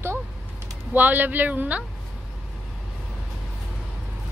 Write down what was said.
তো ওয়াও লেভেলের উন্না।